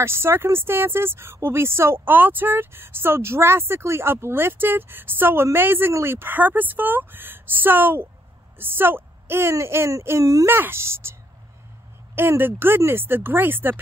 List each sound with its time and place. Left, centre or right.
0.0 s a woman's voice: right
10.5 s a woman's voice: right
12.2 s speech: right